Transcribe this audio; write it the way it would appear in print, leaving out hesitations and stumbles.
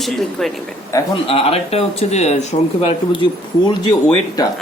Click করে নেবেন। এখন আরেকটা হচ্ছে যে সংক্ষেপে আরেকটা বলছি, ফুল যে ওয়েটটা।